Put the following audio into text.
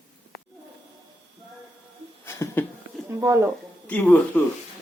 বলো। কি বলবো?